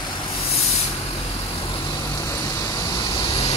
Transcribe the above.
(no speech)